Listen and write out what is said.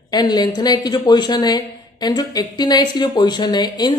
and lanthanide की जो position है एंड जो एक्टिनाइड्स की जो पोजीशन है, इन